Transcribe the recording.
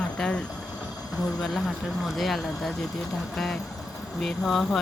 ভোরবেলা হাঁটার মজাই আলাদা। যদিও ঢাকায় বের হওয়া হয়।